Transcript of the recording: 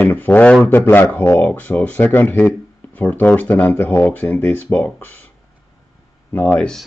For the Blackhawks. So second hit for Torsten and the Hawks in this box. Nice.